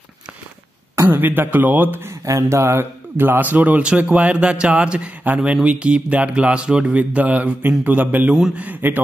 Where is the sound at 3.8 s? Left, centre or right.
Right.